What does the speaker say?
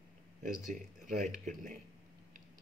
Is the right kidney.